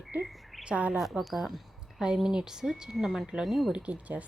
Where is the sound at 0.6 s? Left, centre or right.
Right.